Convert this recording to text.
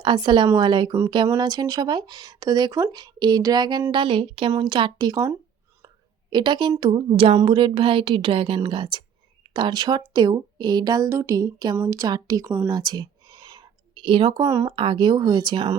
আসসালামু আলাইকুম, কেমন আছেন সবাই? তো দেখুন এই ড্রাগন ডালে কেমন চারটি কন। এটা কিন্তু জাম্বুরেট ভ্যারাইটি ড্রাগন গাছ, তার সত্ত্বেও এই ডাল দুটি কেমন চারটি কোণ আছে। এরকম আগেও হয়েছে।